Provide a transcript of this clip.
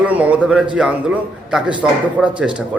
মমতা ব্যানার্জি আন্দোলন তাকে স্তব্ধ করার চেষ্টা করে।